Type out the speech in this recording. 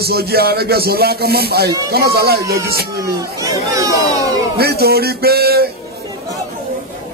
Sọjí Arẹ́gbẹ́ṣọlá kọ́mọ́sálà ìyọjú sí mi nítorí pé.